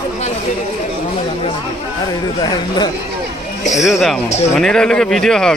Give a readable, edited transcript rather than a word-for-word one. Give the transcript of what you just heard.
এটাও দাম, মানে এটা হলো ভিডিও।